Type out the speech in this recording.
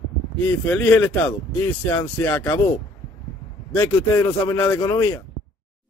Y feliz el Estado. Y se acabó. ¿Ve que ustedes no saben nada de economía?